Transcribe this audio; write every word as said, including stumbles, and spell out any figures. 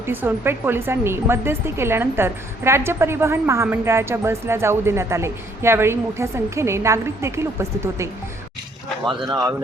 सोनपेठ पोलिसांनी मध्यस्थी केल्यानंतर राज्य परिवहन महामंडळाच्या बसला जाऊ देण्यात आले. यावेळी मोठ्या संख्येने नागरिक देखील उपस्थित होते. माझं नाव अविनाश.